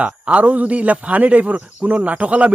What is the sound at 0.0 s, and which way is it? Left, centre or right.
Speech, right.